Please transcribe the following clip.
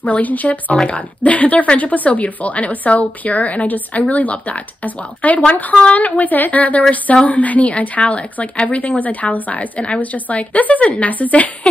relationships. Oh my god. Their friendship was so beautiful and it was so pure, and I really loved that as well. I had one con with it, and there were so many italics. Like everything was italicized, and I was just like, this isn't necessary.